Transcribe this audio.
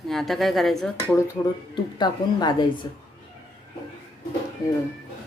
आणि आता काय करायचं, थोडं थोडं तूप टाकून भाजायचं. हे बघ.